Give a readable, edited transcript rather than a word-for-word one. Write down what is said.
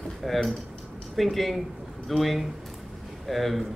Thinking, doing.